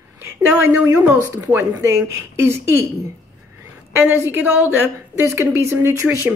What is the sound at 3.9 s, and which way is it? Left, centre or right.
A woman's voice, right.